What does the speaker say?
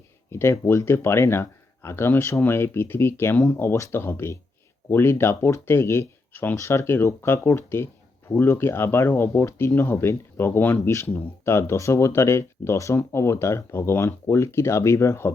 এটাই বলতে পারে না আগামী সময়ে পৃথিবী কেমন অবস্থা হবে। কলির দাপট থেকে সংসারকে রক্ষা করতে ভূলোকে আবারও অবতীর্ণ হবেন ভগবান বিষ্ণু। তার দশাবতারের দশম অবতার ভগবান কল্কির আবির্ভাব হবে।